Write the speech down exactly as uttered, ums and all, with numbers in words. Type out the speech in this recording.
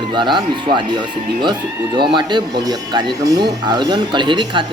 દ્વારા વિશ્વ આદિવાસી દિવસ ઉજવવા માટે ભવ્ય કાર્યક્રમનું આયોજન કલ્હેરી ખાતે.